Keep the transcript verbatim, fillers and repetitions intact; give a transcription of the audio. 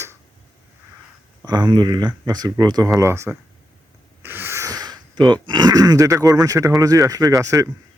আলহামদুলিল্লাহ গাছের গ্রোথও ভালো আছে। তো যেটা করবেন সেটা হলো যে আসলে গাছে।